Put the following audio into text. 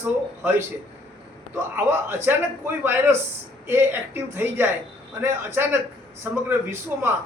હોય છે. તો આવા અચાનક કોઈ વાયરસ એ એક્ટિવ થઈ જાય અને અચાનક સમગ્ર વિશ્વમાં.